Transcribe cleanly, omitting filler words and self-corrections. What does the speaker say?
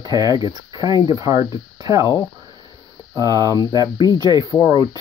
Tag, it's kind of hard to tell. That BJ402